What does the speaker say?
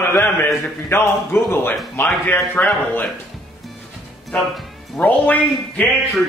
One of them is. If you don't, Google it. MyJack Travel Lift. The rolling gantry